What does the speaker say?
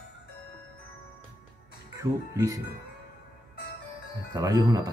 Chulísimo. El caballo es una